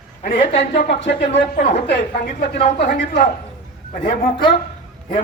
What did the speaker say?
आणि हे त्यांच्या पक्षाचे लोक पण होते. सांगितलं की नव्हतं सांगितलं? पण हे मुक हे.